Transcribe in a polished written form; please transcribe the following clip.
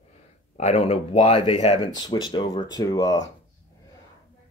I don't know why they haven't switched over to